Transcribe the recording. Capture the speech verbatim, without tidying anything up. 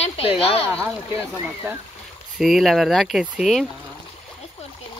Pegar, ajá, no quieren somatar. Sí, la verdad que sí. Ajá. Es porque